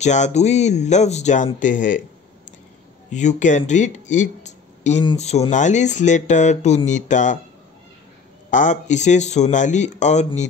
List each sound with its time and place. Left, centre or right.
0.0 s speech: left
3.1 s speech: left
8.5 s speech: left